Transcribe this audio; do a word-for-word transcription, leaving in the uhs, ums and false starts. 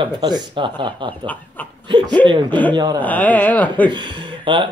Abbassato. Sei un ignorante. Eh, Eh,